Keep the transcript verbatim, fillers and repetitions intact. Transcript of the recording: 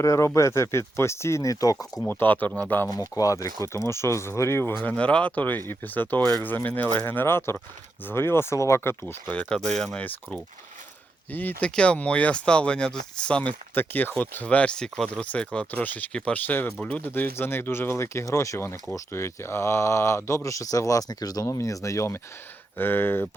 Переробити під постійний ток комутатор на даному квадрику, тому що згорів генератор, і після того, як замінили генератор, згоріла силова катушка, яка дає на іскру. І таке моє ставлення до саме таких от версій квадроцикла трошечки паршиве, бо люди дають за них дуже великі гроші, вони коштують. А добре, що це власники вже давно мені знайомі. Е,